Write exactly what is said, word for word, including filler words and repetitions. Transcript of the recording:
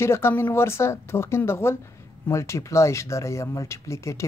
چی رقم inverse؟ توخ کین، د غول multiply ش داره یا multiplicative.